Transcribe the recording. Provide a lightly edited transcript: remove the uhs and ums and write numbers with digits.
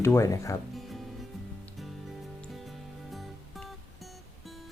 ด้วยนะครับ